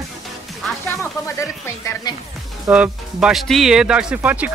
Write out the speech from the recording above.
Așa mă, fă-mă de râs pe internet. Ba știe, dar se face.